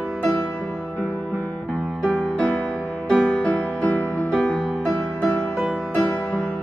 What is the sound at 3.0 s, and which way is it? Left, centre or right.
Music, left.